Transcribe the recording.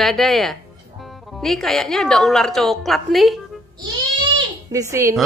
Ada ya? Nih kayaknya ada ular coklat nih. Di sini.